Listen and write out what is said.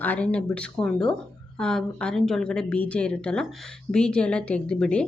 ಆರೆಂಜ್ನ ಬಿಡಿಸ್ಕೊಂಡು ಆರೆಂಜ್ ಒಳಗಡೆ ಬೀಜ ಇರುತ್ತಲ್ಲ, ಬೀಜ ಎಲ್ಲ ತೆಗೆದುಬಿಡಿ.